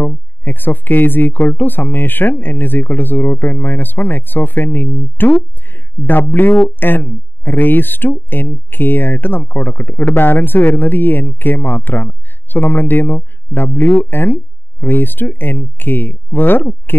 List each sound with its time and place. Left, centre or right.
0.0 s speech: left